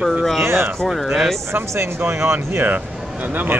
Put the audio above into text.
Left corner, right? There's something going on here. And